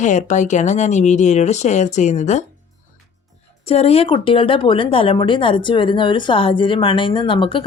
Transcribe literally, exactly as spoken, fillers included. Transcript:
Hair പായ്ക്കാണ് ഞാൻ ഈ വീഡിയോയിലൂടെ ഷെയർ ചെയ്യുന്നത്. ചെറിയ കുട്ടികളുടെ പോലും തലമുടി നരച്ചു വരുന്ന ഒരു സാഹചര്യമാണ് ഇന്ന് നമുക്ക്.